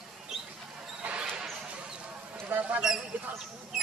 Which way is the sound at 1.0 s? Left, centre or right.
Right.